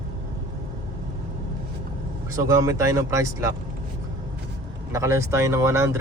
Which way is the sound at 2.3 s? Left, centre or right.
Centre.